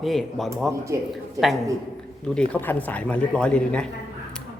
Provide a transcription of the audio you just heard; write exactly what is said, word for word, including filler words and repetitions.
นี่บอร์ดบล็อก เจ็ด แต่งดูดีเขาพันสายมาเรียบร้อยเลยดูนะ